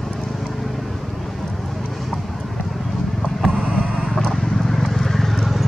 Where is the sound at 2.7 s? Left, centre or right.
Centre.